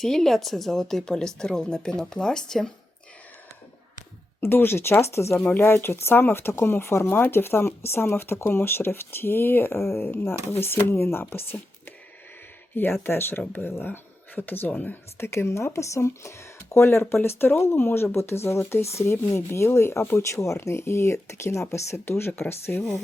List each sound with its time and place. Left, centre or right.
0.0 s speech: centre
4.4 s speech: left
5.4 s speech: left
5.6 s speech: left
12.7 s speech: left
15.2 s speech: left